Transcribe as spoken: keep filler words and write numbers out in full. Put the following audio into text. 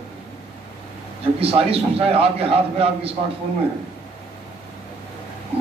जबकि सारी सूचनाएं आपके हाथ में, आपके स्मार्टफोन में है।